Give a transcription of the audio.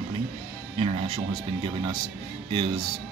International has been giving us is